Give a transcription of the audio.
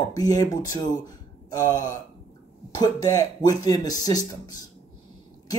Or be able to put that within the systems.